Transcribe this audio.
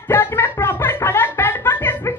Church में proper खड़ा, bed पर से।